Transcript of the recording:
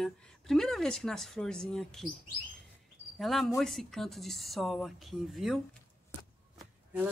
Primeira vez que nasce florzinha aqui. Ela amou esse canto de sol aqui, viu? Ela